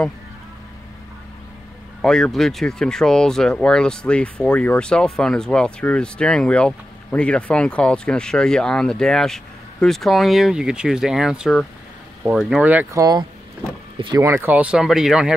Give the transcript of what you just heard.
All your Bluetooth controls wirelessly for your cell phone as well through the steering wheel. When you get a phone call, it's going to show you on the dash who's calling you. You could choose to answer or ignore that call. If you want to call somebody, you don't have